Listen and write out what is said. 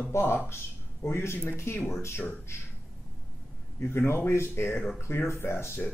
The box or using the keyword search. You can always add or clear facets.